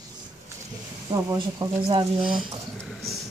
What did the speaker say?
O Bože, koga je zavio ovako.